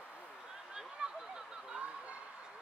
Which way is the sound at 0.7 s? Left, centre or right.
Centre.